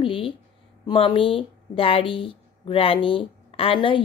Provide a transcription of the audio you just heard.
Mummy, Daddy, Granny and a